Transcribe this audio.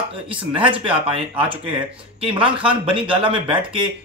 इस नहज पे आप आ चुके हैं कि इमरान खान बनी गाला में बैठ के।